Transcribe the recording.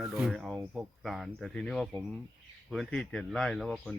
โดยเอาพวกสาร แต่ทีนี้ว่าผมพื้นที่7 ไร่แล้วก็คน